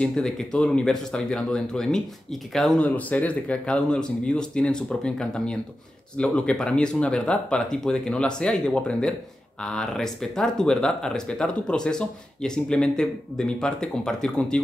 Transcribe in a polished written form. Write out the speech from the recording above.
De que todo el universo está vibrando dentro de mí y que cada uno de los seres, de que cada uno de los individuos tienen su propio encantamiento. Lo que para mí es una verdad, para ti puede que no la sea, y debo aprender a respetar tu verdad, a respetar tu proceso, y es simplemente de mi parte compartir contigo.